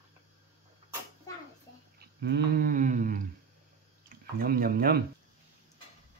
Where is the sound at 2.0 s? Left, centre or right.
Right.